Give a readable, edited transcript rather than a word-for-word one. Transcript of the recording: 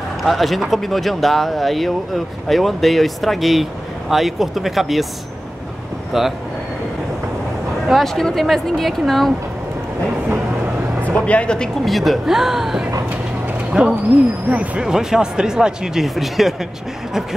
A gente não combinou de andar, aí eu andei, eu estraguei. Aí cortou minha cabeça. Tá? Eu acho que não tem mais ninguém aqui, não. Tem sim. Se bobear, ainda tem comida. Não? Comida. Eu vou enfiar umas 3 latinhas de refrigerante. É porque